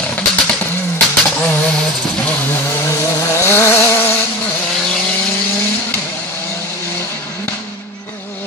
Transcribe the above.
(no speech)